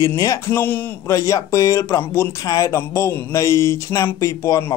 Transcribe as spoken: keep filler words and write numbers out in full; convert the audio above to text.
នាក់ក្នុងរយៈពេលប្រាំបួនខែដំបូងនៃឆ្នាំពីរពាន់។